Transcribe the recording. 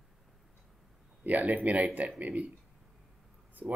Yeah, let me write that maybe. So